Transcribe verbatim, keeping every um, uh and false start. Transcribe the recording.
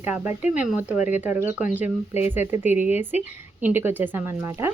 కాబట్టి మేము త్వరగా త్వరగా కొంచెం ప్లేస్ అయితే తిరిగేసి ఇంటికి వచ్చేసామన్నమాట.